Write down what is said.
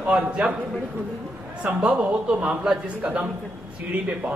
और जब संभव हो तो मामला जिस कदम सीढ़ी पे पहुंच।